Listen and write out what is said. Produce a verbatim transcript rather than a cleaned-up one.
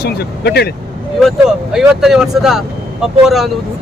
ಗಟ್ಟಿ ಹೇಳಿ. ಇವತ್ತು ಐವತ್ತನೇ ವರ್ಷದ ಅಪ್ಪು ಅವರ ಒಂದು.